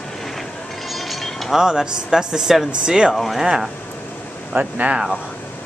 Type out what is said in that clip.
Oh, that's the seventh seal, yeah. What now?